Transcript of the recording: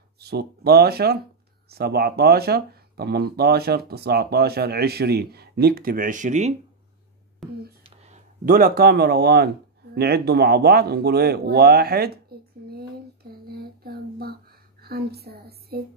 16، 17، 18، 19، 20. نكتب 20. دول كام يا روان؟ نعدوا مع بعض نقولوا إيه؟ 1، 2، 3، 4، 5، 6.